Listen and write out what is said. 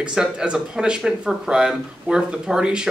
Except as a punishment for crime, or if the party shall.